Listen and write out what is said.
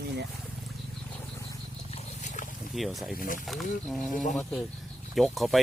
นี่เนี่ย ที่เอาใส่พี่น้อง บ่ถืก ยกเข้าไป